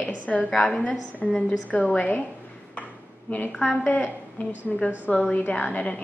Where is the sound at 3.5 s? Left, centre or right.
Left.